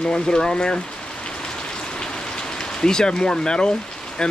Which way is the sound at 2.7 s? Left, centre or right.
Centre.